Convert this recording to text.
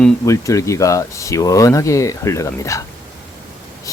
물줄기가 시원하게 흘러갑니다.